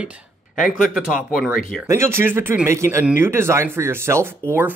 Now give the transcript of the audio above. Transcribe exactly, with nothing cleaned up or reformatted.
And click the top one right here. Then you'll choose between making a new design for yourself or